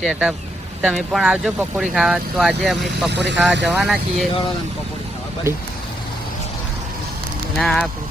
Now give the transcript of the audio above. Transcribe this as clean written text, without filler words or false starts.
Setup. તમે પણ આવજો પકોડી ખાવા. તો આજે અમે પકોડી ખાવા જવાના છીએ. પકોડી ખાવા. ના.